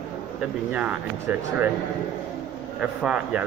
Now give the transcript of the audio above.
Bɛnyaa nkyerɛkyerɛ ɛfa yare.